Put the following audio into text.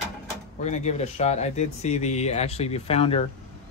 We're gonna give it a shot. I did see the founder.